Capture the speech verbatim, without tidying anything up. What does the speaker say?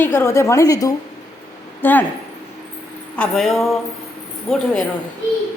નહીં કરવો, તે ભણી લીધું. ધણ આ ભયો ગોઠવેરો.